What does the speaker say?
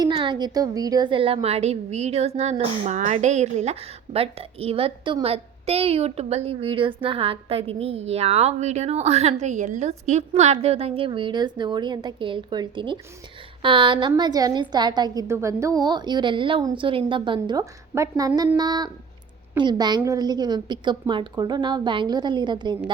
ದಿನ ಆಗಿತ್ತು ವೀಡಿಯೋಸ್ ಎಲ್ಲ ಮಾಡಿ, ವೀಡಿಯೋಸ್ನ ನಾನು ಮಾಡೇ ಇರಲಿಲ್ಲ. ಬಟ್ ಇವತ್ತು ಮತ್ತೆ ಯೂಟ್ಯೂಬಲ್ಲಿ ವೀಡಿಯೋಸ್ನ ಹಾಕ್ತಾಯಿದ್ದೀನಿ. ಯಾವ ವೀಡಿಯೋನೂ ಅಂದರೆ ಎಲ್ಲೂ ಸ್ಕಿಪ್ ಮಾಡದೆ ಹೋದಂಗೆ ವೀಡಿಯೋಸ್ ನೋಡಿ ಅಂತ ಕೇಳ್ಕೊಳ್ತೀನಿ. ನಮ್ಮ ಜರ್ನಿ ಸ್ಟಾರ್ಟ್ ಆಗಿದ್ದು ಬಂದು ಇವರೆಲ್ಲ ಹುಣಸೂರಿಂದ ಬಂದರು. ಬಟ್ ನನ್ನನ್ನು ಇಲ್ಲಿ ಬ್ಯಾಂಗ್ಳೂರಲ್ಲಿ ಪಿಕಪ್ ಮಾಡಿಕೊಂಡ್ರು. ನಾವು ಬ್ಯಾಂಗ್ಳೂರಲ್ಲಿ ಇರೋದ್ರಿಂದ.